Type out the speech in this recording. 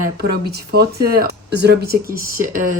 Porobić foty, zrobić jakieś